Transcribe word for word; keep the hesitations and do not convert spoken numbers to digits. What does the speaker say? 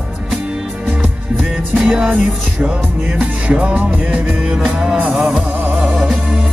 Ведь я ни в чем, ни в чем не виноват.